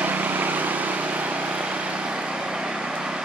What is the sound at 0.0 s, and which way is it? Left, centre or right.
Vehicle, right.